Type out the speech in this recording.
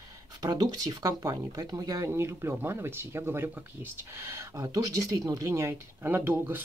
В продукте и в компании. Поэтому я не люблю обманывать, я говорю как есть. Тушь действительно удлиняет. Она долго